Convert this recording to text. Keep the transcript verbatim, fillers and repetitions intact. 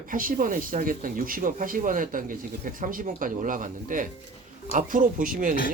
팔십 원에 시작했던 게 육십 원, 팔십 원에 했던 게 지금 백삼십 원까지 올라갔는데 앞으로 보시면은요.